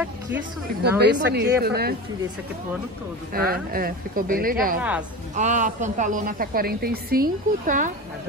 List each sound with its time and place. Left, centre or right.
0.8 s a woman's voice: right
3.3 s a woman's voice: right
4.7 s a woman's voice: centre
5.3 s a woman's voice: right